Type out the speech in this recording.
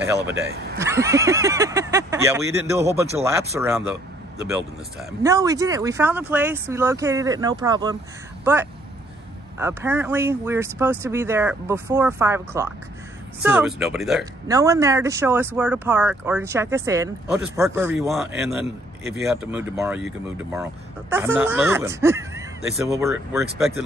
A hell of a day. Yeah, we didn't do a whole bunch of laps around the building this time. No, we didn't. We found the place. We located it, no problem. But apparently we were supposed to be there before 5 o'clock. So there was nobody there. No one there to show us where to park or to check us in. Oh, just park wherever you want. And then if you have to move tomorrow, you can move tomorrow. I'm That's a lot. not moving. They said, well, we're expecting